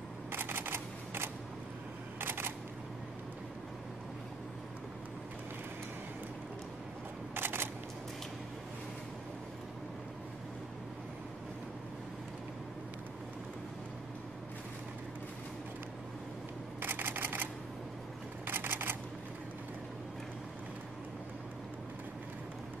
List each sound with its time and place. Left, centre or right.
0.3 s camera: right
7.3 s a sound: right
16.8 s camera: right
18.5 s camera: right